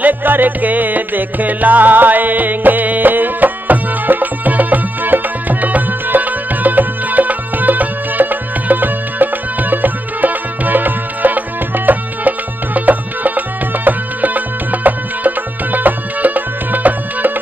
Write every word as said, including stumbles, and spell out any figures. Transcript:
करके दिखलाएंगे।